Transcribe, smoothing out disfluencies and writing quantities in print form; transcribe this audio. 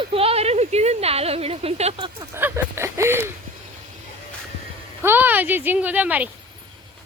100 વર્ષનું કીધું ને, હાલો વીણો. હા, હજી ઝીંગુ તો મારી.